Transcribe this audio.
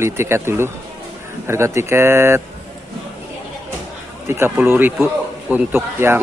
Beli tiket dulu. Harga tiket 30.000 untuk yang